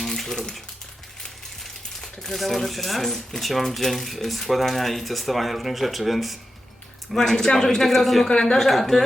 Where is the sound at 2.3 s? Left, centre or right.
Centre.